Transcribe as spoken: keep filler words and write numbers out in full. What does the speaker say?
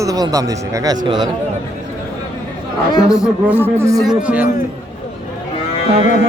কত দাম দিয়েছে কাকা আজকে বাজারে? আপনাদের যে গরুটা নিয়ে গেছেন টাকা।